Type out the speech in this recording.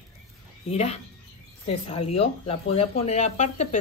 Mira, se salió. La podía poner aparte, pero